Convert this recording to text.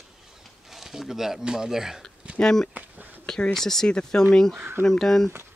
Look at that mother. Yeah, I'm curious to see the filming when I'm done.